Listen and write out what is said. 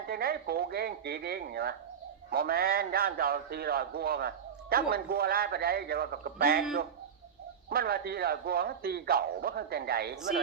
จังได๋ ปลูกเอง กรีดเองนี่วะ บ่แม่น ยางเจ้า 400 กว่ามา จักมันกว่าหลายปานใด จะว่าก็แปลกอยู่ มันว่า 400 กว่า 49 บ่คือจังใด มันว่า